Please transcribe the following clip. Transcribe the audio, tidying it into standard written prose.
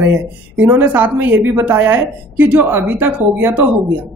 रहे हैं। इन्होंने साथ में ये भी बताया है कि जो अभी तक हो गया तो हो गया।